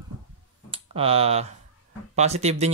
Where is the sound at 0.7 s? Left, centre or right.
Centre.